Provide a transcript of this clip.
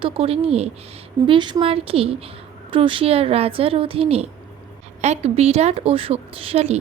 করে নিয়ে বিসমার্কই প্রুশিয়ার রাজার অধীনে এক বিরাট ও শক্তিশালী।